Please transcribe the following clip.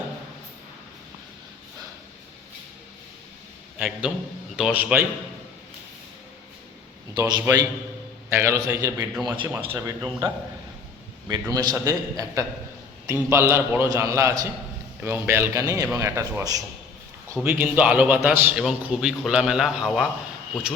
একদম 10 by 10 by 11 সাইজের bedroom আছে মাস্টার বেডরুমটা। বেডরুমের সাথে একটা তিন পাল্লার বড় জানলা আছে এবং ব্যালকানি এবং অ্যাটাচ ওয়াশরুম। খুবই কিন্তু আলো বাতাস এবং খুবই খোলামেলা হাওয়া প্রচুর।